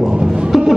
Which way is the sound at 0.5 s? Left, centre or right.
Centre.